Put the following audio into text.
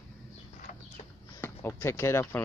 I'll pick it up when